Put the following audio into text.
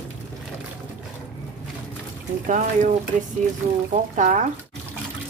Então, eu preciso voltar.